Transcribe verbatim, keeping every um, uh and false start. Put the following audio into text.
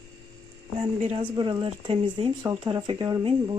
Ben biraz buraları temizleyeyim. Sol tarafı görmeyin. Bu